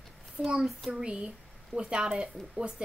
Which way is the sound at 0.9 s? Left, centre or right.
Right.